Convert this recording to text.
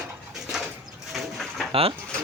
Ha?